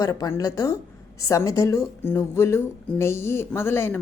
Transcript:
పండ్లతో సమిధలు, నువ్వులు, నెయ్యి మొదలైన.